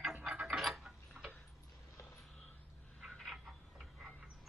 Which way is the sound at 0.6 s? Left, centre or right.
Centre.